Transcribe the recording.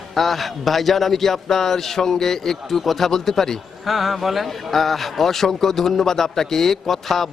ভাইজান, আমি কি আপনার সঙ্গে একটু কথা বলতে পারি? হ্যাঁ হ্যাঁ, বলেন। অসংখ্য ধন্যবাদ আপনাকে কথা।